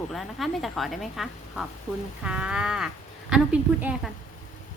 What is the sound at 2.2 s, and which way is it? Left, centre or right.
Speech, centre.